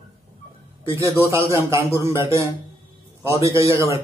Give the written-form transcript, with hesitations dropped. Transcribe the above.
पिछले 2 साल से हम कानपुर में बैठे हैं और भी कई जगह बैठे।